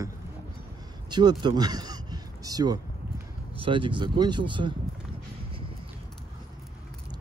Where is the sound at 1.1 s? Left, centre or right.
Centre.